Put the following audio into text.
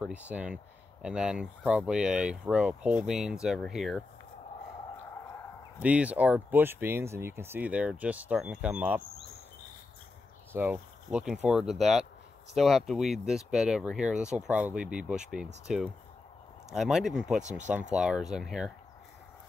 Pretty soon. And then probably a row of pole beans over here. These are bush beans, and you can see they're just starting to come up. So looking forward to that. Still have to weed this bed over here. This will probably be bush beans too. I might even put some sunflowers in here.